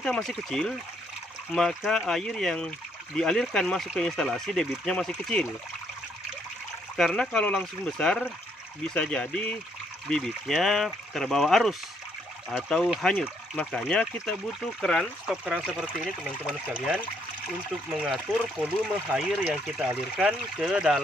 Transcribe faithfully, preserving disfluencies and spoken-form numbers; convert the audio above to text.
Masih kecil, maka air yang dialirkan masuk ke instalasi debitnya masih kecil. Karena kalau langsung besar, bisa jadi bibitnya terbawa arus atau hanyut. Makanya kita butuh keran, stop keran seperti ini teman-teman sekalian, untuk mengatur volume air yang kita alirkan ke dalam.